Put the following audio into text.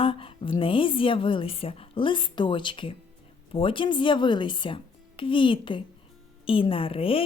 В неї з'явилися листочки, потім з'явилися квіти. І нарешті.